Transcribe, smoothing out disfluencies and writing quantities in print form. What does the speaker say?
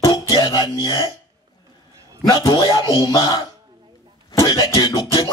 Tũkethanie na tũya muma, twĩthe kĩndũ kĩmwe.